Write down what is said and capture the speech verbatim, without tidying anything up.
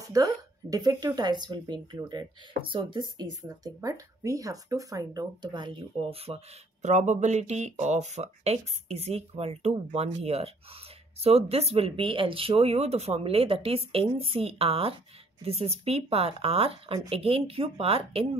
The defective tires will be included. So this is nothing but we have to find out the value of probability of x is equal to one here. So this will be, I'll show you the formula, that is N C R, this is P power R and again Q power N.